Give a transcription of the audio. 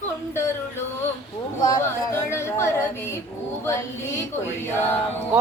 கொண்டருளும் பூவார்கழல் பரவி பூவல்லி கொய்யாமோ.